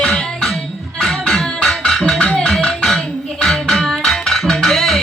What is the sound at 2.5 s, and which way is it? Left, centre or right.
Music, centre.